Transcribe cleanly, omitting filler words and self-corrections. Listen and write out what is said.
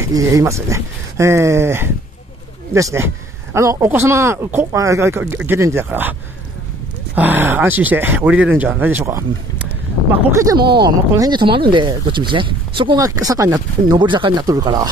いますよね。ですね。お子様、ゲレンデだから、安心して降りれるんじゃないでしょうか。うん。まあ、こけても、まあ、この辺で止まるんで、どっちみちね。そこが坂に上り坂になっとるから。